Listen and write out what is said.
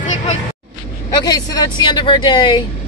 Okay, so that's the end of our day.